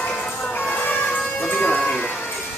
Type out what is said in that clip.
Let me get a.